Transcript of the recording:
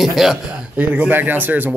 Yeah, you gotta go back downstairs and.